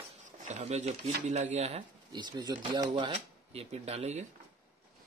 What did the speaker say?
तो हमें जो पिन मिला गया है इसमें जो दिया हुआ है ये पिन डालेंगे।